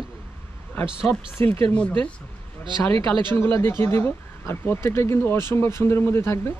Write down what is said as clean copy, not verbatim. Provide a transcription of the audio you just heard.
আর soft সিল্কের মধ্যে শাড়ির কালেকশনগুলো দেখিয়ে দিব। আর প্রত্যেকটা কিন্তু অসম্ভব সুন্দরের মধ্যে থাকবে।